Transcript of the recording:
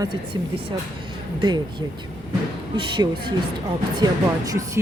79. І ще ось є акція, бачу.